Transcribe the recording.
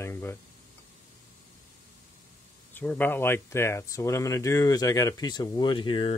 But so we're about like that. So what I'm going to do is I got a piece of wood here.